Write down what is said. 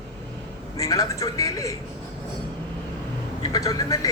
നിങ്ങളത് ചൊല്ലിയില്ലേ? ഇപ്പൊ ചൊല്ലുന്നല്ലേ?